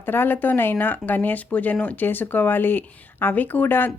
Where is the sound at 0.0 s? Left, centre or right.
Left.